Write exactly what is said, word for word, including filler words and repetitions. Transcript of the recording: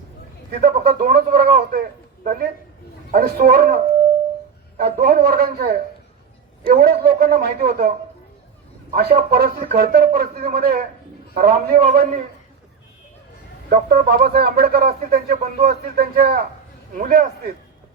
तिथं फक्त दोनच वर्ग होते, दलित आणि सुवर्ण. या दोन वर्गांचे एवढंच लोकांना माहिती होतं. अशा परिस्थिती, खडतर परिस्थितीमध्ये रामजी बाबांनी, डॉक्टर बाबासाहेब आंबेडकर असतील, त्यांचे बंधू असतील, त्यांच्या मुले असतील.